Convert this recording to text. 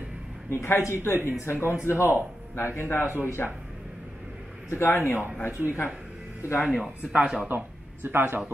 你开机对频成功之后，来跟大家说一下，这个按钮来注意看，这个按钮是大小动，是大小。